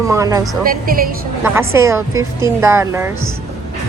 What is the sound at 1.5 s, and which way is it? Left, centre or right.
Speech, centre.